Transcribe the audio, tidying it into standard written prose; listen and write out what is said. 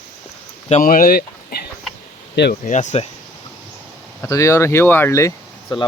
त्यामुळे हे बघ, हे असं आहे. आता त्याच्यावर हे वाढले. चला.